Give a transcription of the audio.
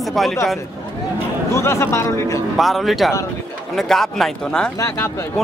কয় লিটার দুধ আছে? 12 লিটার। 12 লিটার। মানে গাব নাই তো? না না, গাব নাই।